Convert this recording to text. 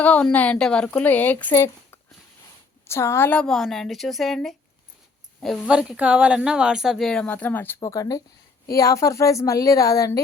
ఉన్నాయంటే వర్కులు ఏక్సే చాలా బాగున్నాయండి. చూసేయండి. ఎవరికి కావాలన్నా వాట్సాప్ చేయడం మాత్రం మర్చిపోకండి. ఈ ఆఫర్ ప్రైస్ మళ్ళీ రాదండి.